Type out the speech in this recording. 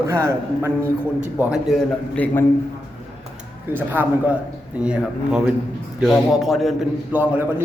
ห้ามันมีคนที่บอกให้เดินอะเด็กมัน คือสภาพมันก็อย่างเงี้ยครับ พอไปเดิน พอเดินเป็นรองแล้วก็